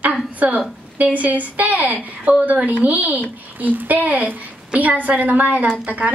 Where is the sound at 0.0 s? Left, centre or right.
Right.